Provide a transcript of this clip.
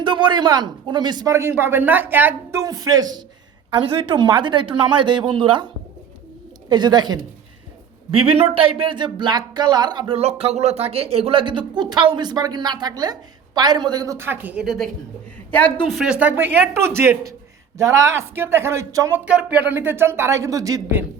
বিন্দু পরিমাণ কোনো মিসমার্কিং পাবেন না, একদম ফ্রেশ। আমি যদি একটু মাদিটা একটু নামাই দেই বন্ধুরা, এই যে দেখেন বিভিন্ন টাইপের যে ব্ল্যাক কালার আপনার লক্ষাগুলো থাকে, এগুলো কিন্তু কোথাও মিসমার্কিং না থাকলে পায়ের মধ্যে কিন্তু থাকে। এটা দেখেন একদম ফ্রেশ থাকবে A to Z। যারা আজকের দেখেন ওই চমৎকার পেয়ারটা নিতে চান তারাই কিন্তু জিতবেন।